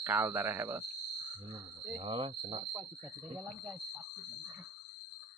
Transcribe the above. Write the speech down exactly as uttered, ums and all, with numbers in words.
Kal darah apa? Ya lah, kena. Kita tidak jalan guys. Patut.